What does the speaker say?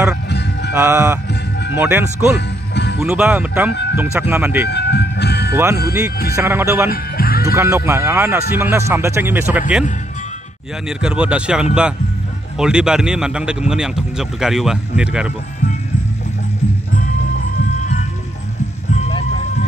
Modern School, unoba mitam dongchakenga mande. Uan uni ki·sangrangode uan dokan noknga. Anga na·simangna sambachange mesokatgen. Ia nirkarbo da·si agangipa Holdibarini manderangde gimikan re·angtokengjok garioba nirkarbo.